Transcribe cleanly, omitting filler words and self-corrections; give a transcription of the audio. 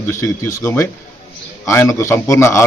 దృష్టికి తీసుకుపోయి ఆయనకు సంపూర్ణ.